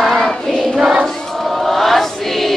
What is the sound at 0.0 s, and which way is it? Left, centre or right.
Choir, centre.